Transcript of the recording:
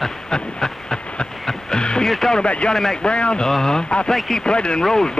Well, you was talking about Johnny Mack Brown? Uh-huh. I think he played in Rose.